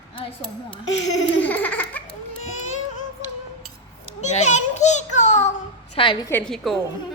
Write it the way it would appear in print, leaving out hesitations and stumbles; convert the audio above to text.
อะไรสวมหัว พี่เคนขี้โกง ใช่พี่เคนขี้โกง